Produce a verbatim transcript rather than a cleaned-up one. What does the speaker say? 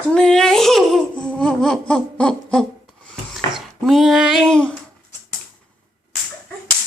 เหนื่อย เมื่อย